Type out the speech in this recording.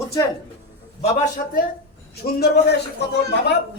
বুঝছেন? বাবার সাথে সুন্দরভাবে এসে কথা বল। বাবা।